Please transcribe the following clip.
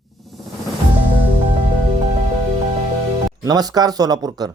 नमस्कार सोलापूरकर.